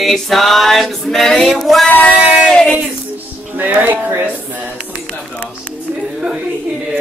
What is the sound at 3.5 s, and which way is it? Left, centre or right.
Speech, right.